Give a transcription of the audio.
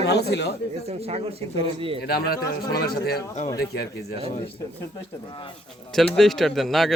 ভালো ছিল, কিন্তু এটা আমরা সুনামের সাথে দেখি আর কি যে আসলে। সেলফ দিয়ে স্টার্ট দেন না।